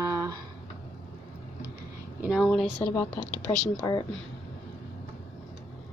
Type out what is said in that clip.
You know what I said about that depression part?